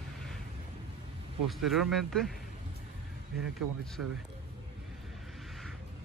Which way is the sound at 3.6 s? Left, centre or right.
Right.